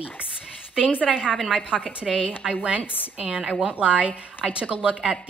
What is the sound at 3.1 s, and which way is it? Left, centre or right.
A woman's voice, right.